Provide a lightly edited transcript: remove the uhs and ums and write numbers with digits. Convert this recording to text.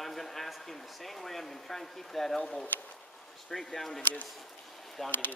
I'm going to ask him the same way. I'm going to try and keep that elbow straight down to his.